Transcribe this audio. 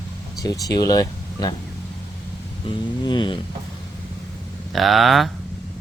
ชิวๆเลยนะ จ๋า